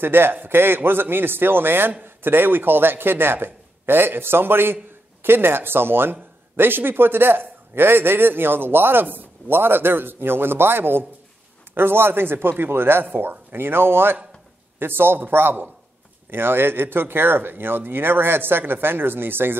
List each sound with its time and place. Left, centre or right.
0.0 s a man's voice: right